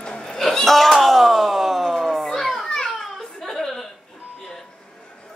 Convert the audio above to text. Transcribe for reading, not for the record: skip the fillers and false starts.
Oh! So close. Yeah.